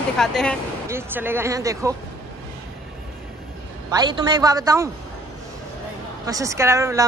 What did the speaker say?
दिखाते हैं, ये चले गए हैं। देखो भाई तुम्हें एक बात बताऊं, सब्सक्राइबर मिला।